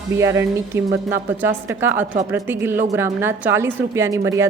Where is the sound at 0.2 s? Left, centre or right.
Centre.